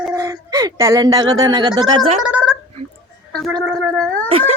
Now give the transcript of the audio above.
Talent दाखवतो ना का ताचा.